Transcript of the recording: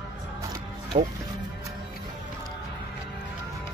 Oh.